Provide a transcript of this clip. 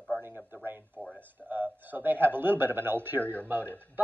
Burning of the rainforest. So they have a little bit of an ulterior motive.